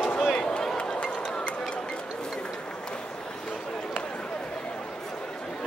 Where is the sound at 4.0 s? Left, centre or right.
Left.